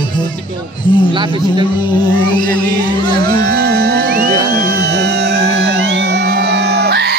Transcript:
Lapi.